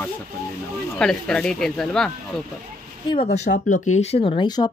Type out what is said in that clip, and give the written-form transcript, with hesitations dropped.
ವಾಟ್ಸಪ್ಪಲ್ಲಿ ನಾವು ಕಳಿಸ್ತೀರಾ ಡೀಟೇಲ್ಸ್ ಅಲ್ವಾ? ಸೂಪರ್. ಇವಾಗ ಶಾಪ್ ಲೊಕೇಶನ್ ನೋಡೋಣ. ಈ ಶಾಪ್.